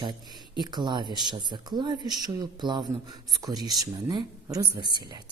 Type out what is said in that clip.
І клавіша за клавішою плавно скоріш мене розвеселять.